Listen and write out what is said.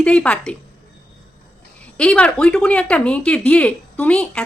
দিতেই পারতে। এইবার ওইটুকুনি একটা মেয়েকে দিয়ে তুমি।